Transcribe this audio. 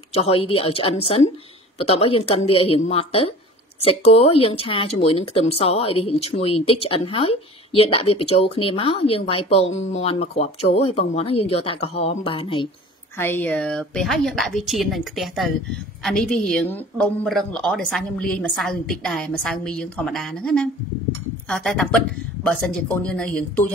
ចំហុយវាឲ្យឆ្អិនសិន បន្ទាប់មកយើងកិនវាឲ្យរៀងម៉ត់ទៅ។ សាច់គោយើងឆាជាមួយនឹងខ្ទឹមសឲ្យវារៀងឈ្ងុយបន្តិច ឆ្អិនហើយយើងដាក់វាបញ្ចូលគ្នាមក យើងវាយពងមាន់មួយគ្រាប់ចូល ហើយពងមាន់ហ្នឹងយើងយកតែក្រហមបានហើយ។ ហើយពេលហើយយើងដាក់វាចៀននឹងខ្ទះទៅ។ អានេះវារៀងដុំរឹងល្អ ដោយសារខ្ញុំលាយម្សៅបន្តិចដែរ ម្សៅមីយើងធម្មតាហ្នឹងណា។ តែតាមពិតបើសិនជាកូនយើងនៅរៀងទូច។